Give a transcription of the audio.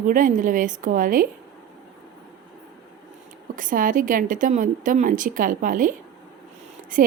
కూడా ఇందులో వేసుకోవాలి. ఒకసారి గంటతో మొత్తం మంచిగా కలపాలి.